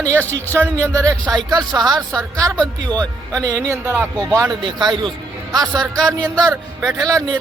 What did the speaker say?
અને એ શિક્ષણની અંદર એક સાયકલ સહાર સરકાર બનતી હોય અને એની અંદર આ કૌભાંડ દેખાઈ રહ્યું છે. આ સરકારની અંદર બેઠેલા.